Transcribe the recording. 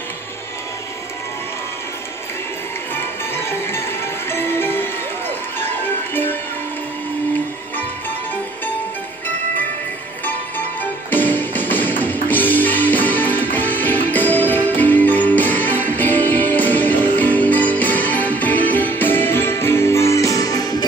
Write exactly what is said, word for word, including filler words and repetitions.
(no speech)